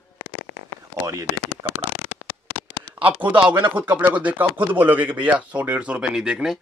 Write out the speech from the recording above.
और ये देखिए कपड़ा, आप खुद आओगे ना, खुद कपड़े को देखकर आप खुद बोलोगे कि भैया 100-150 रुपये नहीं देखने।